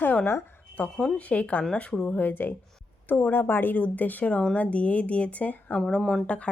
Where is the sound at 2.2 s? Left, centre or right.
Left.